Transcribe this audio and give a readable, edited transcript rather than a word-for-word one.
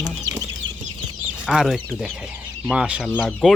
আরও একটু দেখায়, মাশাল্লাহ।